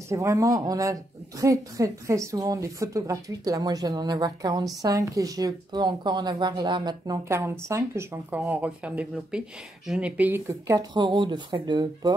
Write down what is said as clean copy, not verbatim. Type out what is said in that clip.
C'est vraiment, on a très très très souvent des photos gratuites. Là, moi, je viens d'en avoir 45 et je peux encore en avoir là maintenant 45. Je vais encore en refaire développer. Je n'ai payé que 4 € de frais de port.